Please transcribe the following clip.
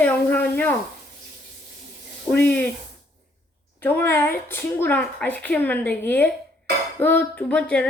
영상은요, 우리 저번에 친구랑 아이스크림 만들기, 그 두 번째는.